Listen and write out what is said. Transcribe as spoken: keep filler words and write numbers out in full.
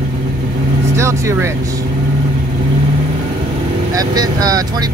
Still too rich. At uh, twenty.